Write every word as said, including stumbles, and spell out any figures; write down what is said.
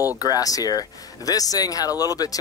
Grass here. This thing had a little bit too